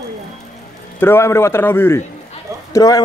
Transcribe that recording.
Troi wan emre watra no, Biri. Troi wan.